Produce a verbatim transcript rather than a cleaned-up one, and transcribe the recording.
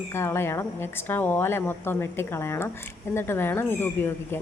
കളയണം. എക്സ്ട്രാ ഓല മൊത്തം വെട്ടിക്കളയണം. എന്നിട്ട് വേണം ഇത് ഉപയോഗിക്കാൻ.